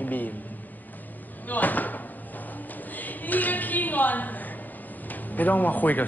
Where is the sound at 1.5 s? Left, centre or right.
Left.